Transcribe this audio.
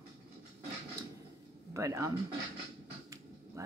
But